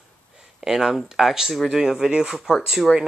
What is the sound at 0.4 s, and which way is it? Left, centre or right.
Speech, centre.